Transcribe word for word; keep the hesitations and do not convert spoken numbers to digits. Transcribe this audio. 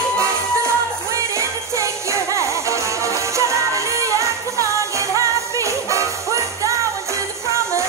The Lord is waiting to take your hand. Shout hallelujah, come on, get happy. We're going to the promised.